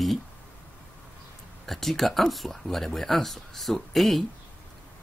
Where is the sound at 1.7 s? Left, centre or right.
Centre.